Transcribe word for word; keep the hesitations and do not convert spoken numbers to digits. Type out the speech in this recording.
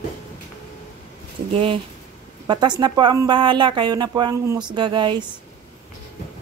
Sige. Batas na po ang bahala. Kayo na po ang humusga, guys.